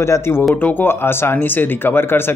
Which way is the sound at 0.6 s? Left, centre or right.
Left.